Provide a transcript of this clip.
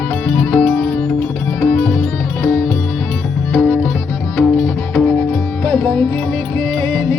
कलंकी मी केली.